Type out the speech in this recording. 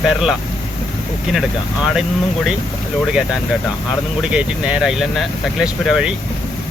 പെർള ഉക്കിനെടുക്കുക. ആടെ നിന്നും കൂടി ലോഡ് കയറ്റാനുണ്ട് കേട്ടോ. ആടെ നിന്നും കൂടി കയറ്റി നേരെ അതിൽ തന്നെ സകലേഷ്പുര വഴി.